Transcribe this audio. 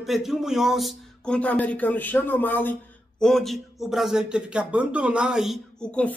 Pedrinho Munhoz contra o americano Sean O'Malley, onde o brasileiro teve que abandonar aí o confronto.